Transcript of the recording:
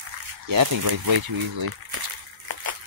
Yeah, that thing breaks way too easily.